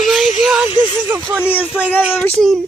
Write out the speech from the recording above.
Oh my god, this is the funniest thing I've ever seen.